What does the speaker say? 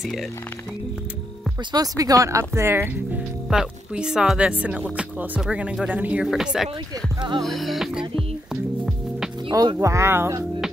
See it. We're supposed to be going up there, but we saw this and it looks cool, so we're gonna go down here for a sec. Oh, it's so muddy. Oh wow.